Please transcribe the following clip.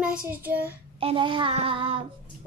Messenger, and I have.